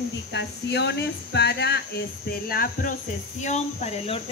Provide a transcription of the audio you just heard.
Indicaciones para la procesión, para el orden.